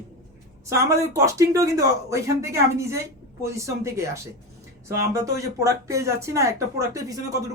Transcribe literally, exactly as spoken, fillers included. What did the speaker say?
So আমাদের কস্টিংটাও কিন্তু ওইখান থেকে আমি নিজেই পরিশ্রম থেকে আসে। সো আমরা তো ওই যে প্রোডাক্ট পেয়ে যাচ্ছি না, একটা প্রোডাক্টের পিছনে কতটুকু।